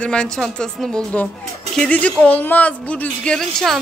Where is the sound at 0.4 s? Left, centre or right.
Centre.